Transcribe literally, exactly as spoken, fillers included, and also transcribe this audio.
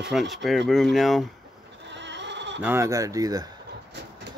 Front spare room now. Now I gotta do the